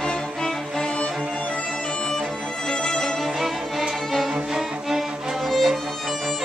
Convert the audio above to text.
(no speech)